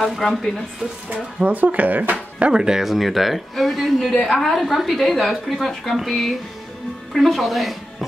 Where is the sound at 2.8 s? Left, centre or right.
Centre.